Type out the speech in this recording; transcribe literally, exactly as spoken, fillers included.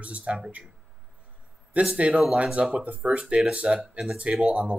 Versus temperature. This data lines up with the first data set in the table on the